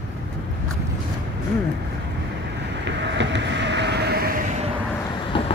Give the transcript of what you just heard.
(no speech)